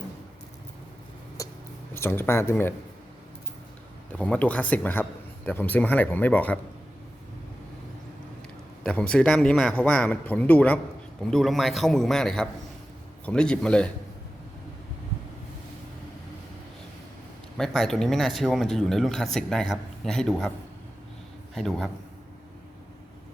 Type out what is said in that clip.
สองจำปา Ultimate แต่ผมมาตัวคลาสสิกมาครับ แต่ผมซื้อมาเท่าไหร่ผมไม่บอกครับ แต่ผมซื้อด้ามนี้มาเพราะว่ามันผมดูแล้วไม้เข้ามือมากเลยครับ ผมเลยหยิบมาเลย ไม้ปลายตัวนี้ไม่น่าเชื่อว่ามันจะอยู่ในรุ่นคลาสสิกได้ครับเนี่ยให้ดูครับ ให้ดูครับ